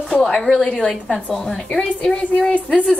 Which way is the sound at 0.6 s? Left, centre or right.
Centre.